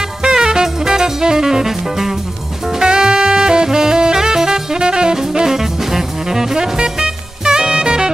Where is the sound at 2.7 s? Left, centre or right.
Centre.